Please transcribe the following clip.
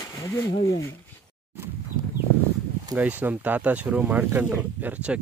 Guys, ನಮ್ಮ ತಾತ ಶುರು ಮಾಡ್ಕೊಂಡ್ರು ಎರ್ಚಕ್ಕೆ.